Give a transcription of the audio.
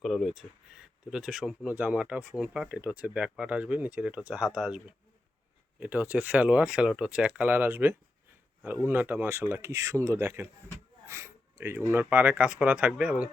করা রয়েছে। এটা হচ্ছে সম্পূর্ণ জামাটা ফ্রন্ট পার্ট, এটা হচ্ছে ব্যাক পার্ট আসবে, নিচের এটা হচ্ছে হাতা আসবে। এটা হচ্ছে সালোয়ার, সালোয়ারটা হচ্ছে এক কালার আসবে। আর উন্নাটা মাশাআল্লাহ কি সুন্দর দেখেন, এই উন্নার পাড়ে কাজ করা থাকবে এবং।